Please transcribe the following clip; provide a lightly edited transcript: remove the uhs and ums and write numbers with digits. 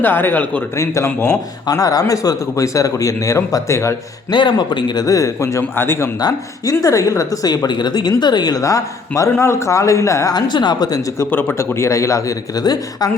6:15க்கு ஒரு ட்ரெயின் கிளம்பும். ஆனால் ராமேஸ்வரத்துக்கு போய் சேரக்கூடிய நேரம் 10:15. நேரம் அப்படிங்கிறது கொஞ்சம் அதிகம்தான். இந்த ரயில் ரத்து செய்யப்படுகிறது. இந்த ரயில் தான் மறுநாள் காலையில் 5:45க்கு புறப்படக்கூடிய ரயிலாக இருக்கிறது.